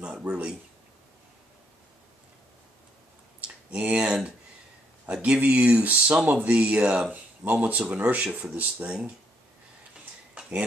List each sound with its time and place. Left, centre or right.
0.2 s speech: right
3.7 s speech: right
5.1 s speech: centre